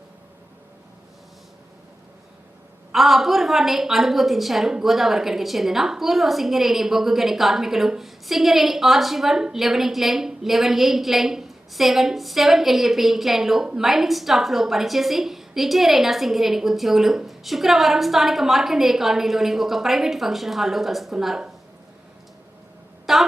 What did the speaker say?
ఆ అపూర్వాన్ని అనుభూతించారు గోదావరిఖనికి చెందిన పూర్వ సింగరేణి బొగ్గుగని కార్మికులు. Singareni RG 1, 11 incline, 11A incline, 7, 7 LAP ఇంక్లైన్లో mining స్టాఫ్లో పనిచేసి రిటైర్ అయిన సింగరేణి ఉద్యోగులు శుక్రవారం స్థానిక మార్కండేయ కాలనీలోని ఒక ప్రైవేట్ ఫంక్షన్ హాల్లో కలుసుకున్నారు. తాము.